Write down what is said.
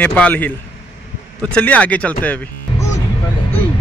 नेपाल हिल। तो चलिए आगे चलते हैं अभी।